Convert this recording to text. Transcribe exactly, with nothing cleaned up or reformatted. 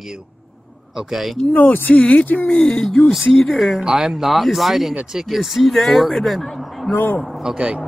You. Okay? No, she hit me. You see the. I'm not writing you see, a ticket. You see the for- evidence. No. Okay.